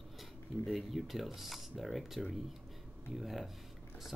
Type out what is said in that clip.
In the utils directory you have